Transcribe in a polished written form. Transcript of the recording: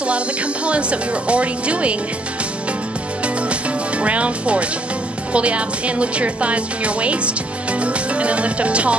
A lot of the components that we were already doing. Round forward. Pull the abs in, look to your thighs from your waist, and then lift up tall.